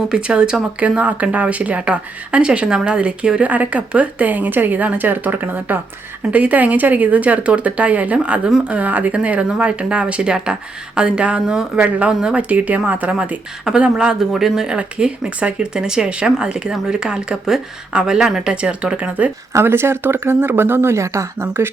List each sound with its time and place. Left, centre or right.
0.1 s speech: centre
3.4 s speech: right
13.7 s speech: centre
14.7 s speech: centre
19.6 s speech: right
20.9 s speech: right
21.4 s speech: right